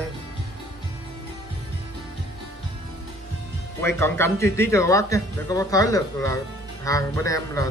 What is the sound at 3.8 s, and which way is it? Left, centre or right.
Speech, centre.